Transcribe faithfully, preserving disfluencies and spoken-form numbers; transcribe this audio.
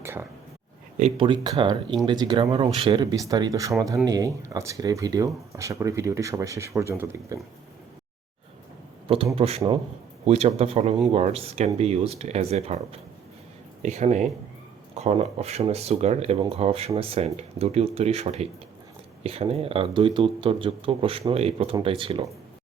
এই পরীক্ষার ইংরেজি গ্রামার অংশের বিস্তারিত সমাধান নিয়েই আজকের এই ভিডিও। আশা করি ভিডিওটি সবাই শেষ পর্যন্ত দেখবেন। প্রথম প্রশ্ন, Which of the following words can be used as a verb? এখানে খ অপশনের সুগার এবং ঘ অপশনের স্যান্ড দুটি উত্তরই সঠিক। এখানে দ্বৈত উত্তরযুক্ত প্রশ্ন এই প্রথমটাই ছিল।